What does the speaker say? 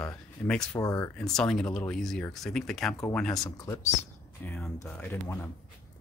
It makes for installing it a little easier because I think the Camco one has some clips, and I didn't want to